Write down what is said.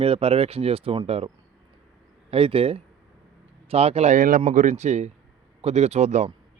మీద పర్యవేక్షణ చేస్తూ ఉంటారు. అయితే చాకలి ఐలమ్మ గురించి కొద్దిగా చూద్దాం.